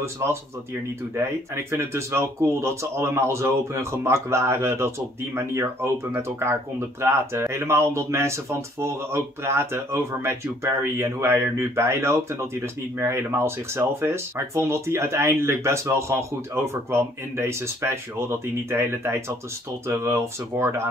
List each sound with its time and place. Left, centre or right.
0.0 s speech: right